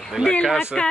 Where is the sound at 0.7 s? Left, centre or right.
Centre.